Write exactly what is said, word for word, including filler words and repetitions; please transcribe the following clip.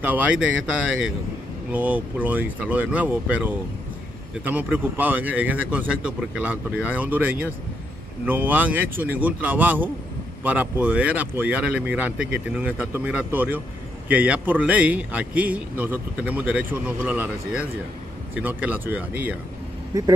Biden esta, eh, lo, lo instaló de nuevo, pero estamos preocupados en, en ese concepto porque las autoridades hondureñas no han hecho ningún trabajo para poder apoyar al inmigrante que tiene un estatus migratorio, que ya por ley aquí nosotros tenemos derecho no solo a la residencia, sino que a la ciudadanía.